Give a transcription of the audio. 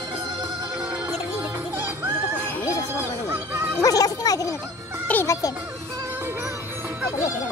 Ближе всего к Вавилону. Боже, я уже снимаю 2 минуты. 3:27.